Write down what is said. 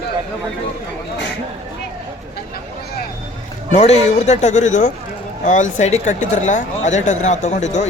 ನೋಡಿ, ಇವ್ರದ್ದೇ ಟಗರು ಇದು. ಅಲ್ಲಿ ಸೈಡಿಗೆ ಕಟ್ಟಿದ್ರಲ್ಲ, ಅದೇ ಟಗರು ನಾವು ತೊಗೊಂಡಿದ್ದು.